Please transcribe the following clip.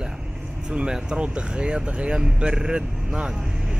في المترو دغيا دغيا مبرد ناض.